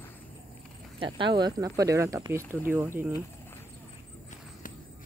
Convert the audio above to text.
Tak tahu lah kenapa dia orang tak pergi studio sini.